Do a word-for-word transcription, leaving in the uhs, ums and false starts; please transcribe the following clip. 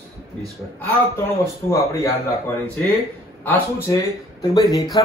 B square. આ ત્રણ વસ્તુ આપણે યાદ રાખવાની છે. આ શું છે? તો ભાઈ, રેખા.